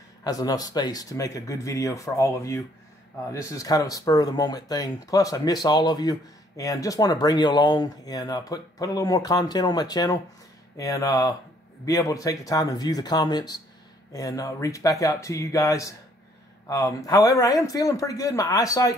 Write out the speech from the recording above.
Has enough space to make a good video for all of you. This is kind of a spur of the moment thing. Plus, I miss all of you and just want to bring you along and put a little more content on my channel and be able to take the time and view the comments and reach back out to you guys. However, I am feeling pretty good. My eyesight.